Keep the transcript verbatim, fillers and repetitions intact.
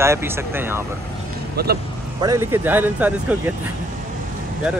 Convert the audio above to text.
चाय पी सकते हैं यहाँ पर। मतलब पढ़े लिखे जाहिल इंसान इसको कहता है यार।